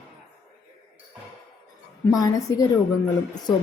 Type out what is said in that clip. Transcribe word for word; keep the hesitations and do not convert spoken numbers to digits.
മാനസിക രോഗങ്ങളും.